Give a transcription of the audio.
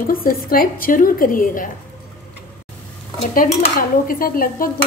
को सब्सक्राइब जरूर करिएगा। मटर भी मसालों के साथ लगभग 2